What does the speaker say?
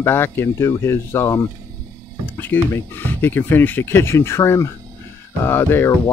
Back and do his, excuse me, he can finish the kitchen trim. They are.